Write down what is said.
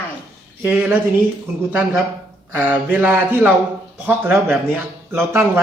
เอะแล้วทีนี้คุณครูตั้นครับเวลาที่เราเพาะแล้วแบบเนี้ยเราตั้งไว้